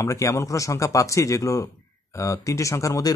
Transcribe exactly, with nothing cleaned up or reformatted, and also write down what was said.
আমরা কি এমন কোনো সংখ্যা পাচ্ছি যেগুলো তিনটি সংখ্যার মধ্যে?